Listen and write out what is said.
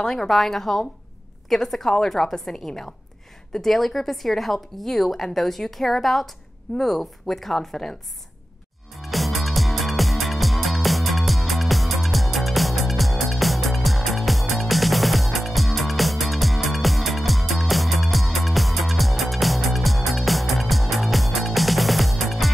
Selling or buying a home? Give us a call or drop us an email. The Dailey Group is here to help you and those you care about move with confidence.